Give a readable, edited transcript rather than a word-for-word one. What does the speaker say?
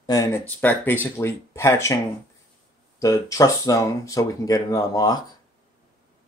And it's back basically patching the TrustZone so we can get it unlocked.